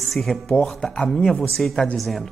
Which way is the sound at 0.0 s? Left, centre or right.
Centre.